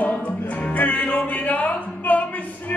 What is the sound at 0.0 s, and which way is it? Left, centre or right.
Music, left.